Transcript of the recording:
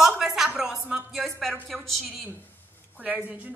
Qual que vai ser a próxima? E eu espero que eu tire colherzinha de novo.